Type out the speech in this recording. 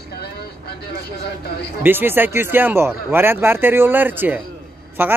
5800 ga ham bor. Variant barter yo'llarichi? Faqat.